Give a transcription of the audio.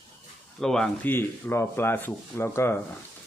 ระหว่างที่รอปลาสุกแล้วก็